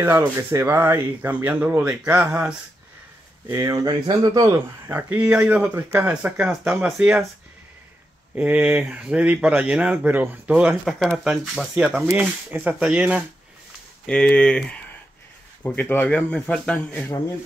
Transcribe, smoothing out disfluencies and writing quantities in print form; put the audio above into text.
Lo que se va y cambiándolo de cajas, organizando todo. Aquí hay dos o tres cajas, esas cajas están vacías, ready para llenar, pero todas estas cajas están vacías también. Esa está llena, porque todavía me faltan herramientas.